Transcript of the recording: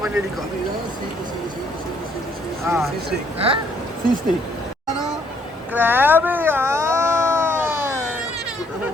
Crab. ആ.